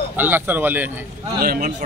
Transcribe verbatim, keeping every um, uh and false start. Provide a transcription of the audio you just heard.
अल नसर वाले हैं।